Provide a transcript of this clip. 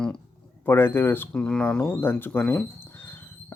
పొడి అయితే వేసుకుంటున్నాను దంచుకొని.